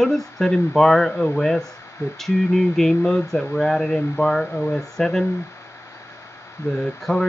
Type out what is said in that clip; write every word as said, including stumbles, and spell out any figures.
Notice that in Bar O S, the two new game modes that were added in Bar O S seven, the color